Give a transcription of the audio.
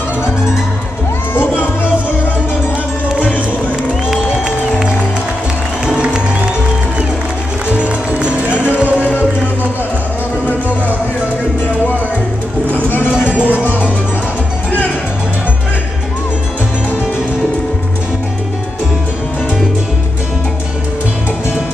Un aplauso grande al maestro Willy Sotelo. Ya yo lo vi a tocar, ahora me toca a mí, aquí en mi Hawaii, mandarle mi fuetazo. Bien.